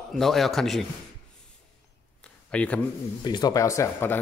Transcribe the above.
No air conditioning. You can install by yourself, but